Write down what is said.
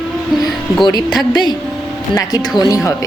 গরিব থাকবে নাকি ধনী হবে?